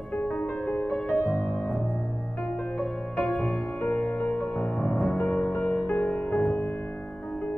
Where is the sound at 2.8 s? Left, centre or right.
Left.